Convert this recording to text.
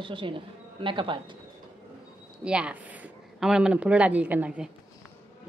Sushil makeup art. Yes, હમણાં મને ફૂલડા જેવી કરી નાખશે.